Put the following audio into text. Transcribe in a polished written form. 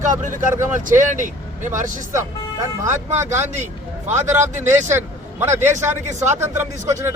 అభివృద్ధి కార్యక్రమాలు చేయండి, మేము హర్షిస్తాం. కానీ Mahatma Gandhi, father of the nation, మన దేశానికి స్వాతంత్రం తీసుకొచ్చిన.